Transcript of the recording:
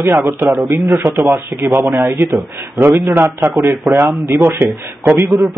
আগরতলা রবীন্দ্র শতবার্ষিকী ভবনে আয়োজিত রবীন্দ্রনাথ ঠাকুরের প্রয়াণ দিবসে কবিগুরুর।